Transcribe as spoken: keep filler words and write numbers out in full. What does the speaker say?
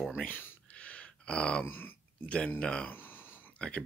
For me, um, then uh, I could.